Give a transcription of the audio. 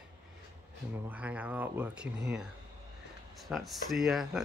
And we'll hang our artwork in here. So that's the